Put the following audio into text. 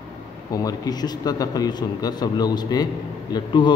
उमर की शुस्ता तकरीर सुनकर सब लोग उस पर लट्टू हो।